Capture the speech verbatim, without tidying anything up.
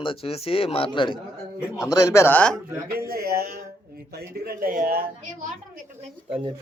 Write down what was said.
చూసి మాట్లాడి. అందరూ వెళ్ళిపోయారా? పదింటికి రండి అయ్యా.